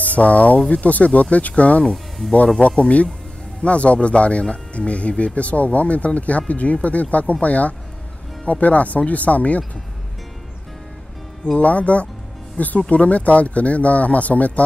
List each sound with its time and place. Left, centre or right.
0.0 s speech: left
11.5 s speech: left